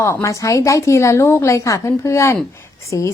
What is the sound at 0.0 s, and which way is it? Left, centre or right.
A woman's voice, left.